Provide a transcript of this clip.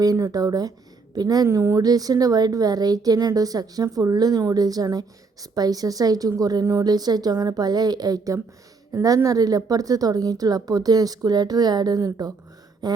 കേട്ടോ അവിടെ. പിന്നെ നൂഡിൽസിന്റെ വൈഡ് വെറൈറ്റി തന്നെ ഉണ്ട്. Section full നൂഡിൽസാണ്. സ്പൈസസ് ആയിട്ടും കുറേ നൂഡിൽസ് ആയിട്ടും അങ്ങനെ പല ഐറ്റം. എന്താണെന്നറിയില്ല, ഇപ്പം അടുത്ത് തുടങ്ങിയിട്ടുള്ളൂ. അപ്പോൾ എസ്കുലേറ്റർ കേടുവന്നു കേട്ടോ.